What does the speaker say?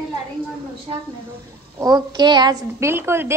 રીંગણનું શાક ને રોટલા. ઓકે, આજ બિલકુલ.